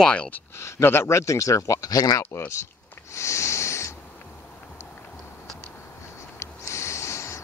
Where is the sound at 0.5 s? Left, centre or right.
Left.